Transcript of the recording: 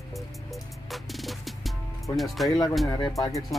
கொஞ்சம் ஸ்டைலாக கொஞ்சம் நிறைய பாக்கெட்ஸ்லாம்.